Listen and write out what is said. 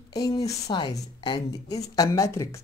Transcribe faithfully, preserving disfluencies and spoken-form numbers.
any size and is a matrix.